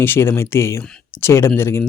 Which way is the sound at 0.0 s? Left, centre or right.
Left.